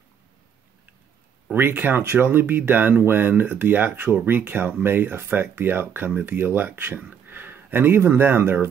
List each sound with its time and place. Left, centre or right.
1.5 s speech: right